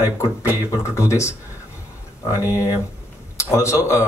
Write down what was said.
I could be able to do this. अनि also.